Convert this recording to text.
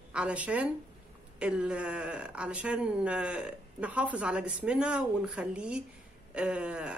علشان نحافظ على جسمنا ونخليه.